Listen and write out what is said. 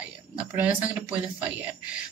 La prueba de sangre puede fallar.